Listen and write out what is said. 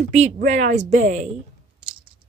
Beat Red Eyes Bay.